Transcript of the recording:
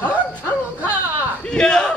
あんたのか。いや。